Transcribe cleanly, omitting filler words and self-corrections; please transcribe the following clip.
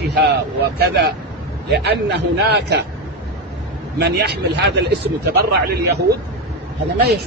وكذا، لأن هناك من يحمل هذا الاسم وتبرع لليهود، هذا ما يجوز.